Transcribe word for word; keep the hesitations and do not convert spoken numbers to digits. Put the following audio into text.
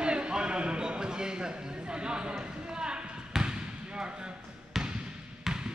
我接一下。